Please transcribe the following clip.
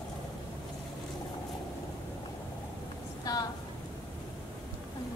Stop.